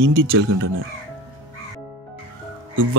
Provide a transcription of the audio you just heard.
நீந்திச் செல்கின்றன.